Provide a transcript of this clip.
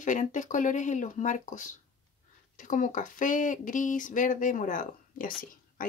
Diferentes colores en los marcos. Este es como café, gris, verde, morado y así. Hay